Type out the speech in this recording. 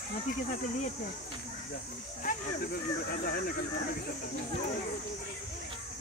हाथी के साथ लिए थे।